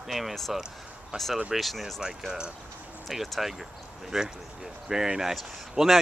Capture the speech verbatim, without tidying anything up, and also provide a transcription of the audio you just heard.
Name it. So my celebration is like a, like a tiger, basically. Very, yeah. Very nice. Well, now.